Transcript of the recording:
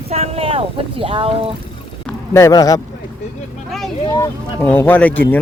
สั่งแล้วเพิ่นสิเอา ได้ปะล่ะครับ ได้อยู่ โอ้ พอได้กินอยู่